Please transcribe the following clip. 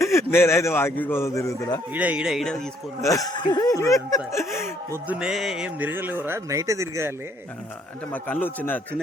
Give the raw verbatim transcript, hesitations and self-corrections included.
నేనైతే వాకింగ్ కోసం తిరుగుతున్నా. ఈడ ఈడ ఈడ తీసుకొని అంతా. పొద్దున్నే ఏం తిరగలేవురా, నైటే తిరగాలి. ఆ, అంటే మా కళ్ళు చిన్న చిన్న.